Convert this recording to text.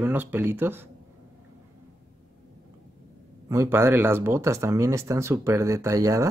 Ven los pelitos. Muy padre, las botas también están súper detalladas.